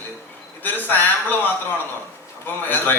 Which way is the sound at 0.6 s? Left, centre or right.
Left.